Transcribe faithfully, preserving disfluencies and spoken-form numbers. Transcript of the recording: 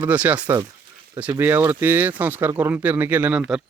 जसे असतात तसे बियावरती संस्कार करून पेरणी केल्यानंतर.